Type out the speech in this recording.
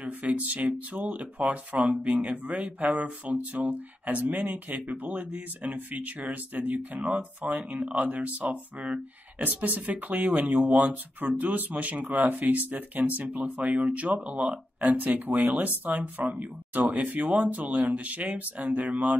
Effects Shape tool, apart from being a very powerful tool, has many capabilities and features that you cannot find in other software, specifically when you want to produce motion graphics that can simplify your job a lot and take way less time from you. So if you want to learn the shapes and their